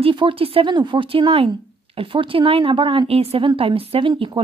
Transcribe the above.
47 و 49. ال 49 عبارة عن إيه؟ 7 times 7 equal.